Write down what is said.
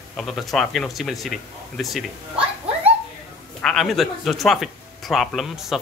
Of the traffic in Ho Chi Minh City, in this city. What? What is it? I mean the traffic problems.